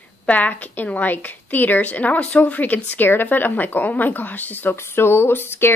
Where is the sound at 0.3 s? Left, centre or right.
Centre.